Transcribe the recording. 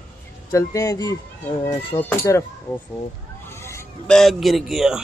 चलते हैं जी शॉप की तरफ। ओहो बैग गिर गया।